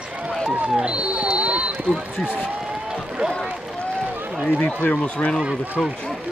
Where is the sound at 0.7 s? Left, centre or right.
Right.